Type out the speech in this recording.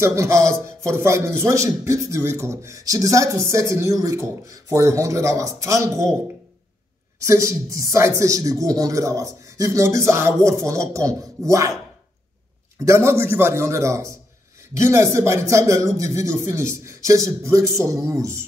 7 hours, 45 minutes. When she beat the record, she decided to set a new record for 100 hours. Thank God. Say she decides, say she dey go 100 hours. If not, this award for not come. Why? They're not going to give her the 100 hours. Guinness said by the time they look the video finished, say she breaks some rules.